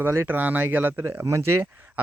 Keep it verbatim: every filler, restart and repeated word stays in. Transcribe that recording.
अर्धा लिटर आणाय गेला तर म्हणजे.